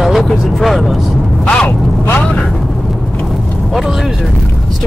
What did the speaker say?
Look who's in front of us. Oh, boner! What a loser.